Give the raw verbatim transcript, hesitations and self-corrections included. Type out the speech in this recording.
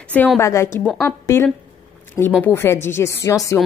Se yon bagay ki bon anpil, li bon pou fè dijesyon si yon.